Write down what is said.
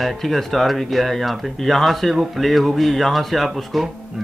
है, ठीक है, स्टार भी किया है यहाँ पे। यहाँ से वो प्ले होगी, यहाँ से आप उसको।